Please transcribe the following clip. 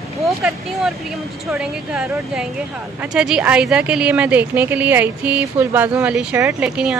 वो करती हूँ और फिर ये मुझे छोड़ेंगे घर और जाएंगे हाल। अच्छा जी, आयज़ा के लिए मैं देखने के लिए आई थी फुल बाजू वाली शर्ट, लेकिन यहाँ।